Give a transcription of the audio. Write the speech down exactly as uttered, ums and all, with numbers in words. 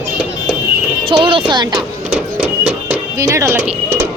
చోడు వస్తుందంట వినేటోళ్ళకి.